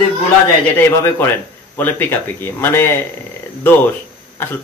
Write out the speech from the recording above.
বলা যায় যে এটা এভাবে করেন, বলে পিকাপিকি, মানে দোষ। আসলে।